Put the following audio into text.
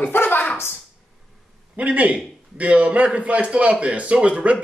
In front of our house. What do you mean? The American flag's still out there. So is the red.